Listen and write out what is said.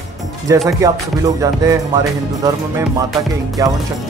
जैसा कि आप सभी लोग जानते हैं, हमारे हिंदू धर्म में माता के 51 शक्ति।